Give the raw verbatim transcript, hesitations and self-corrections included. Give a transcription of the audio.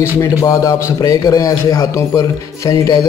बीस मिनट बाद आप स्प्रे करें ऐसे हाथों पर सैनिटाइज़र।